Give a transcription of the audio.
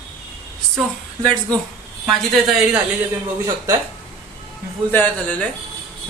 So let's go. माझी तर तयारी झालेली आहे, तुम्ही बघू शकताय, मी फुल तयार झालेलो आहे.